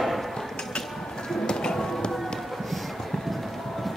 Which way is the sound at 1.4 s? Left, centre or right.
Centre.